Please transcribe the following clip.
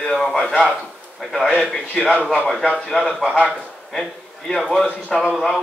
Lava Jato, naquela época, e tiraram os Lava Jato, tiraram as barracas, né? E agora se instalaram lá.